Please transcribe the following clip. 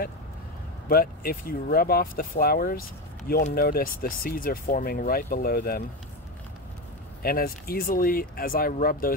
But if you rub off the flowers, you'll notice the seeds are forming right below them. And as easily as I rub those